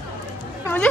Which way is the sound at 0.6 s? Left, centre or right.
Centre.